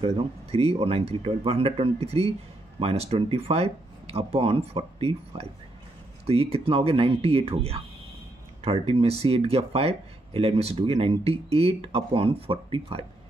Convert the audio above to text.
कर देता हूँ, 3 और 9 3 12, 123 माइनस 25 अपॉन 45, तो ये कितना हो गया, 98 हो गया। 13 में से 8 गया 5, 11 में से 2 गया, 98 अपॉन 45।